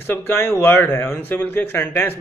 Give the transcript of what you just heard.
सब क्या है, वर्ड है और इनसे मिलकर एक सेंटेंस।